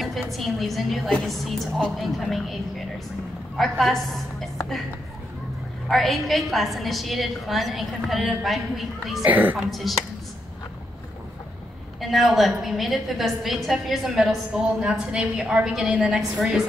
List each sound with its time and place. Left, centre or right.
0.0 s a woman's voice: centre
5.9 s a woman's voice: centre
9.2 s a woman's voice: right
9.7 s a woman's voice: centre
12.0 s a woman's voice: centre